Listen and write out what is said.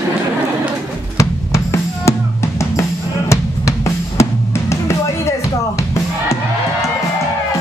準備はいいですか？